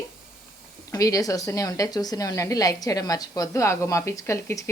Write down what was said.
Videos వస్తూనే ఉంటాయి, చూస్తూనే ఉండండి. లైక్ చేయడం మర్చిపోద్దు. ఆగో మా పిచ్చుకలు కిచ్.